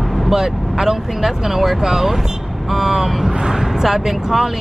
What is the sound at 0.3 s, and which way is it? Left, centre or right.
Speech, centre.